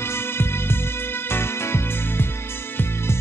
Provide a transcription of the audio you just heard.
(no speech)